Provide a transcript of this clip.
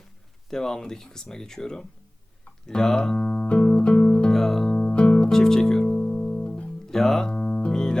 Devamındaki kısma geçiyorum. La, la, çift çekiyorum. La, mi, la.